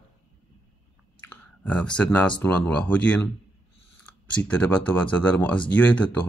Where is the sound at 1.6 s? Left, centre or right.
Centre.